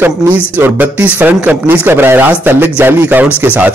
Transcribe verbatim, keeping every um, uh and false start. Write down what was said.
Companies और बत्तीस front companies का बराह रास्त ताल्लुक जाली अकाउंट्स के साथ।